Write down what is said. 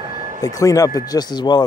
They clean up just as well.